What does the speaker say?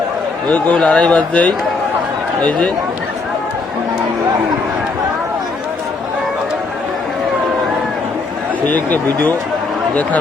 ওই গরু লড়াই বাজছে। এই যে সেই একটা ভিডিও দেখার।